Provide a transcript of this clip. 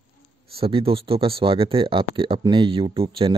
सभी दोस्तों का स्वागत है आपके अपने YouTube channel.